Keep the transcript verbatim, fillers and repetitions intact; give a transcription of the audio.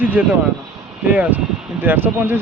যেতে পারে না, ঠিক আছে? কিন্তু একশো পঞ্চাশ।